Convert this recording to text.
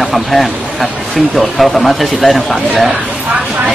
ความแพ่งครับซึ่งโจทก์เขาสามารถใช้สิทธิ์ได้ทางศาลอยู่แล้ว